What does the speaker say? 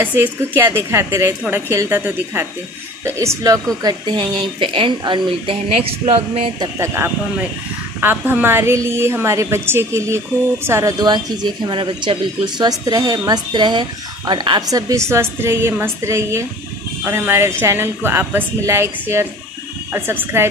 ऐसे इसको क्या दिखाते रहे, थोड़ा खेलता तो दिखाते। तो इस ब्लॉग को करते हैं यहीं पे एंड और मिलते हैं नेक्स्ट ब्लॉग में। तब तक आप हमारे लिए, हमारे बच्चे के लिए खूब सारा दुआ कीजिए कि हमारा बच्चा बिल्कुल स्वस्थ रहे, मस्त रहे। और आप सब भी स्वस्थ रहिए, मस्त रहिए। और हमारे चैनल को आपस में लाइक, शेयर और सब्सक्राइब।